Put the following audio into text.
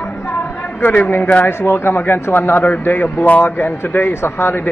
Good evening, guys. Welcome again to another day of vlog, and today is a holiday.